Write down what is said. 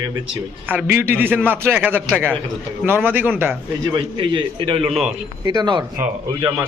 বেচছি ভাই। আর বিউটি দিছেন মাত্র 1000 টাকা। 1000 টাকা। নরমাদি কোনটা? এই যে ভাই, এই যে এটা হইলো নর। এটা নর। হ্যাঁ, ওইটা।